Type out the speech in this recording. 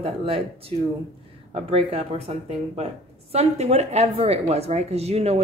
That led to a breakup or something, but something, whatever it was, right? Because you know.